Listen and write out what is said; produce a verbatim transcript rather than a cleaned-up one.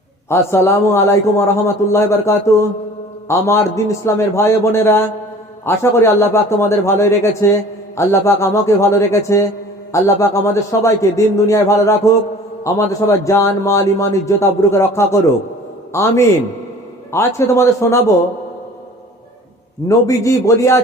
আসসালামু আলাইকুম রহমতুল্লাহ বরকাতু। আমার দিন ইসলামের ভাই বোনেরা, আশা করি আল্লাহ পাক তোমাদের ভালোই রেখেছে, আল্লাহ পাক আমাকে ভালো রেখেছে। আল্লাহ পাক আমাদের সবাইকে দিন দুনিয়ায় ভালো রাখুক, আমাদের সবাই জান, মাল, ইমান, ইজ্জত, আবরুকে রক্ষা করুক, আমিন। আজকে তোমাদের শোনাবো নবীজি বলিয়া।